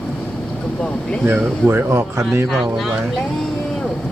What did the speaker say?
ก็บอกแล้ว เดี๋ยวหวยออกคันนี้เปล่าไว้ แล้ว